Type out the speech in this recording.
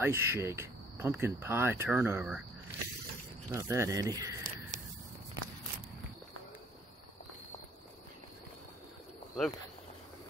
Ice shake, pumpkin pie turnover. How about that, Andy? Hello.